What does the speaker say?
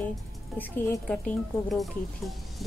इसकी एक कटिंग को ग्रो की थी।